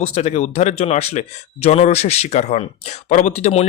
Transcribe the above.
অবস্থায় তাকে উদ্ধারের জন্য আসলে জনরোষের শিকার হন। পরবর্তীতে।